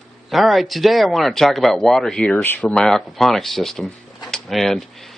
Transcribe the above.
Alright, today I want to talk about water heaters for my aquaponics system. And